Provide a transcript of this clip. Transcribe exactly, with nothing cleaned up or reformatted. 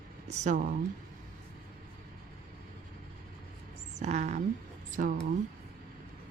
สอง สาม สอง